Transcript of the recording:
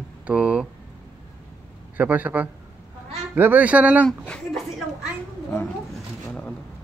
Two. Isa pa, isa pa. Isa pa, isa na lang. Ay, basi lang ay. Ah, wala, wala.